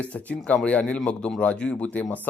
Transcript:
Sachin Kamble, Anil Magdum, Raju Vibhute, Massa.